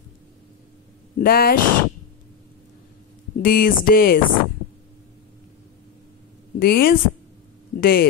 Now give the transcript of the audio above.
Dash these days. These days.